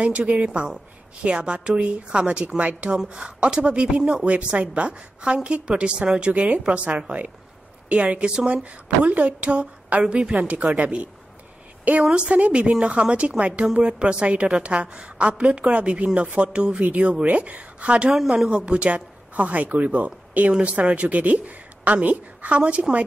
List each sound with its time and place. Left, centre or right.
0.3 s speech: right
18.1 s speech: centre
18.7 s speech: right